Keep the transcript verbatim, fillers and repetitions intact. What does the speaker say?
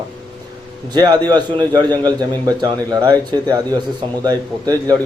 જે આદિવાસીઓની જળ, જંગલ, જમીન બચાવવાની લડાઈ છે તે આદિવાસી સમુદાય પોતે જ લડ્યું.